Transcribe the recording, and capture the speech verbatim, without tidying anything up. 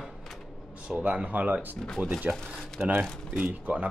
Saw that in the highlights, or did you? Don't know. We got another.